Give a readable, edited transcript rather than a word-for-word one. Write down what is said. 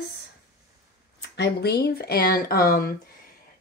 I believe, and